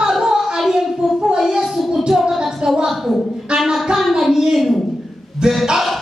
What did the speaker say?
Roho aliyemfufua Yesu kutoka katika wafu anakaa ndani yenu, The